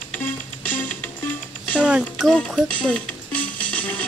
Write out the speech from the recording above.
Come on, go quickly.